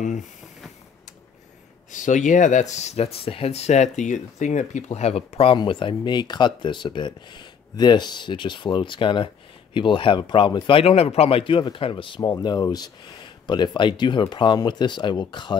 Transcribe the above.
So yeah, that's the headset. The thing that people have a problem with, I may cut this a bit. This, it just floats kind of. People have a problem with. If I don't have a problem, I do have a kind of a small nose, but if I do have a problem with this, I will cut.